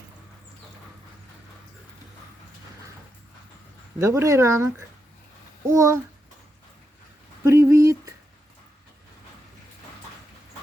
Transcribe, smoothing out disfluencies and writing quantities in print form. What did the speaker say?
Добрий ранок. О, привіт.